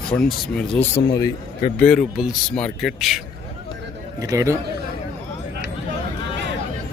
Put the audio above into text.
Friends, మీరు చూస్తున్నది Pebbair bulls market. ఇట్లా.